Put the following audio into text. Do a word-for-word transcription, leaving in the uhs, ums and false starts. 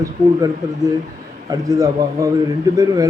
ஸ்கூலுக்கு அனுப்புறது, அடுத்தது அவ அவ ரெண்டு பேரும் வேலை.